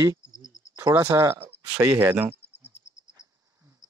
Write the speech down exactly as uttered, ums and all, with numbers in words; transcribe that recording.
थोड़ा सा सही है ना।